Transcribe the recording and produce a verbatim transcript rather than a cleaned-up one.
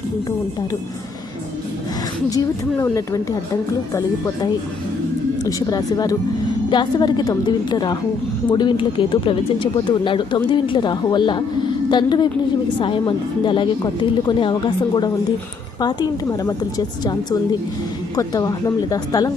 ఉంటూ ఉంటారు. జీవితంలో ఉన్నటువంటి అడ్డంకులు తొలగిపోతాయి. వృషభ రాశి వారు రాశి వారికి తొమ్మిది ఇంట్లో రాహు, మూడు ఇంట్లో కేతు ప్రవేశించబోతూ ఉన్నాడు. తొమ్మిది ఇంట్లో రాహు వల్ల తండ్రి వైపు నుంచి మీకు సాయం అందుతుంది. అలాగే కొత్త ఇల్లు కొనే అవకాశం కూడా ఉంది. పాత ఇంటి మరమ్మతులు చేసే ఛాన్స్ ఉంది. కొత్త వాహనం లేదా స్థలం.